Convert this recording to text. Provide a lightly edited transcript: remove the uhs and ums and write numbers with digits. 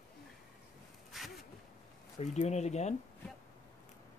Are you doing it again? Yep.